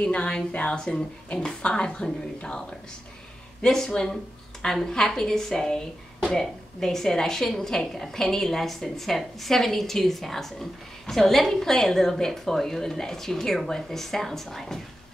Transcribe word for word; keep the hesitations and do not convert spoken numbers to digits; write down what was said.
nine thousand five hundred dollars. This one, I'm happy to say that they said I shouldn't take a penny less than seventy-two thousand dollars. So let me play a little bit for you and let you hear what this sounds like.